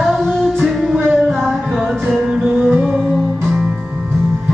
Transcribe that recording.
เมื่อถึงเวลาก็จะรู้